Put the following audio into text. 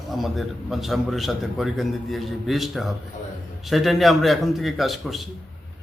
আমাদের বাঞ্ছারামপুরের সাথে কড়িকান্দি দিয়ে যে ব্রিজটা হবে সেটা নিয়ে আমরা এখন থেকে কাজ করছি।